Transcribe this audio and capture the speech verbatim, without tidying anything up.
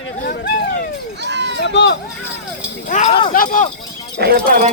ఈ యొక్క.